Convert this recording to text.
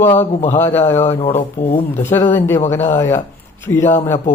ഇക്ഷ്വാകു മഹാരാജാവിനോടൊപ്പവും ദശരഥന്റെ മകനായ ശ്രീരാമനൊപ്പവും.